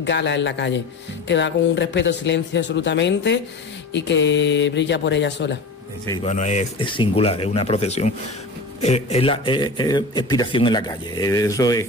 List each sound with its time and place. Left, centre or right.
0.0 s speech: left
6.0 s speech: centre